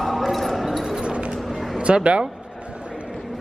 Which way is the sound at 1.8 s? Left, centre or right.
Right.